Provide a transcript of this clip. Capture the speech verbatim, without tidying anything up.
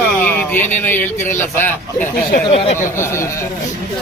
ಇದೇನೇನೋ ಹೇಳ್ತಿರಲ್ಲ sir.